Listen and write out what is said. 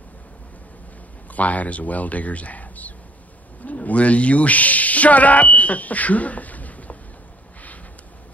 Quiet as a well digger's ass. Will you shut up? Sure.